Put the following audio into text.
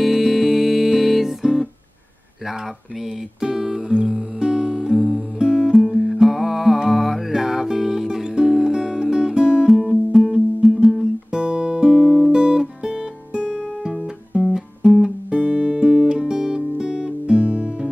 Love me do. Oh, love me do.